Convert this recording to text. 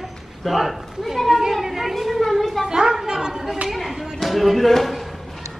4।